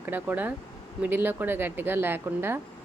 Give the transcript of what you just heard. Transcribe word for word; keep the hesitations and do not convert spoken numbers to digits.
ఎక్కడ కూడా మిడిల్లో కూడా గట్టిగా లేకుండా.